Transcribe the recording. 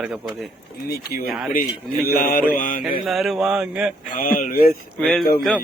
இருக்க போகுது. இன்னைக்கு ஒரு பொடி. எல்லாரும் வாங்க. எல்லாரும் வாங்க. Always welcome.